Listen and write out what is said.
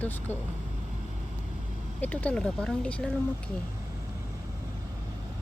Ko. Ito talaga parang hindi sila lumaki.